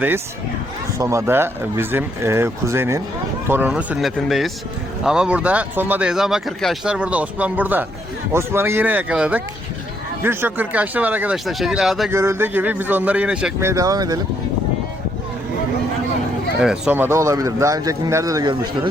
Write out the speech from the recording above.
Soma'da bizim kuzenin torununun sünnetindeyiz. Ama burada Soma'dayız ama Kırkağaçlar burada. Osman burada. Osman'ı yine yakaladık. Birçok Kırkağaçlı var arkadaşlar. Şekil A'da görüldüğü gibi biz onları yine çekmeye devam edelim. Evet, Soma'da olabilir. Daha öncekilerde de görmüştünüz.